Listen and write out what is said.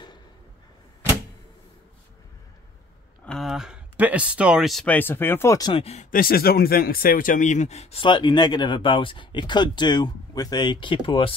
Bit of storage space up here. Unfortunately, this is the only thing I can say which I'm even slightly negative about. It could do with a Kipor